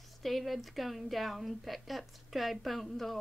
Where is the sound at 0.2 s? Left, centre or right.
Centre.